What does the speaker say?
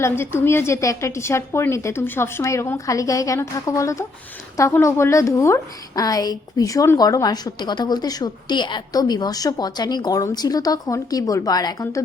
যে তুমিও যেতে একটা টি শার্ট পরে নিতে, তুমি সবসময় এরকম খালি গায়ে কেন থাকো বলো তো? তখন ও বললো ধুর, এই ভীষণ গরম। আর সত্যি কথা বলতে সত্যি এত বীভৎস পচানি গরম ছিল তখন, কি বলবো। আর এখন তো।